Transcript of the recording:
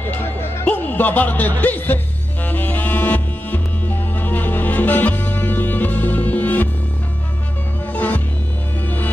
Punto aparte, dice.